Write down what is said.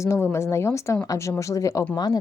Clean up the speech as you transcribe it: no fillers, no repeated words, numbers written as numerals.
З новими знайомствами, адже можливі обмани.